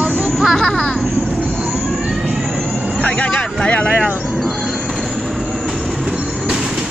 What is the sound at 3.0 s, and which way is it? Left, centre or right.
Vehicle, left.